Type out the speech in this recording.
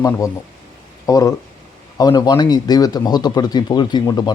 വന്നു. അവർ അവനെ വണങ്ങി ദൈവത്തെ മഹത്വപ്പെടുത്തിയും പുകഴ്ത്തിയും കൊണ്ട്.